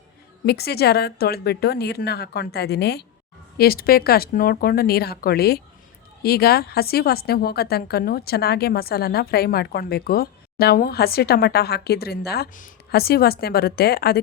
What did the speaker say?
Mixie ಜಾರ ತೊಳೆದ್ಬಿಟ್ಟು ನೀರನ್ನ ಹಾಕ್ಕೊಳ್ತಾ ಇದ್ದೀನಿ. ಎಷ್ಟು ಬೇಕೋ ಅಷ್ಟು ನೋಡಿಕೊಂಡು ನೀರು ಹಾಕ್ಕೊಳ್ಳಿ. ಈಗ ಹಸಿ ವಾಸನೆ ಹೋಗೋ ತನಕನೂ ಚೆನ್ನಾಗಿ ಮಸಾಲಾನ ಫ್ರೈ ಮಾಡ್ಕೊಳ್ಬೇಕು. ನಾವು ಹಸಿ ಟೊಮೆಟೊ ಹಾಕಿದ್ರಿಂದ ಹಸಿ ವಾಸನೆ ಬರುತ್ತೆ. ಅದಕ್ಕೆ.